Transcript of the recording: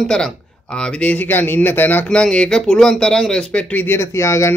තරම් විදේශිකයන් ඉන්න තැනක් නම් ඒක පුළුවන් තරම් රෙස්පෙක්ට් විදියට තියාගන්න.